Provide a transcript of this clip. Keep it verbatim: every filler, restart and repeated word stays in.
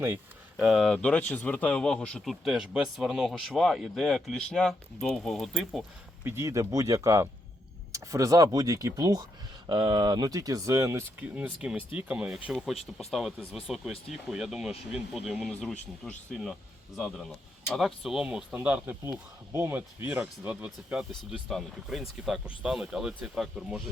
Е, До речі, звертаю увагу, що тут теж без сварного шва іде клішня довгого типу, підійде будь-яка фреза, будь-який плуг, е, ну тільки з низькі- низькими стійками. Якщо ви хочете поставити з високою стійкою, я думаю, що він буде йому незручний, дуже сильно задрано. А так, в цілому, стандартний плуг Бомет, Віракс двісті двадцять п'ять сюди стануть. Українські також стануть, але цей трактор може.